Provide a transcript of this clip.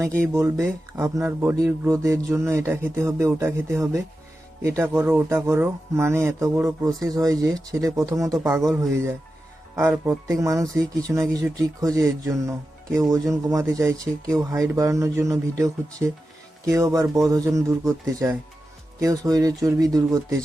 অনেকেই বলবে আপনার বডির গ্রোথের জন্য এটা খেতে হবে, ওটা খেতে হবে, এটা করো, ওটা করো, মানে এত বড় প্রসেস হয় যে ছেলে প্রথমত পাগল হয়ে যায়। আর প্রত্যেক মানুষই কিছু না কিছু ট্রিক খোঁজে এর জন্য। কেউ ওজন কমাতে চাইছে, কেউ হাইট বাড়ানোর জন্য ভিডিও খুঁজছে, কেউ আবার বদহজম দূর করতে চায়, কেউ শরীরের চর্বি দূর করতে।